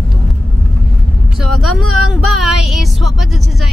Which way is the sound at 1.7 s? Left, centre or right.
Right.